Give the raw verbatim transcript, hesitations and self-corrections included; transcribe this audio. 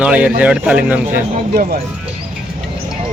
નાળિયેર છે, અડતાલીસ નંગ છે.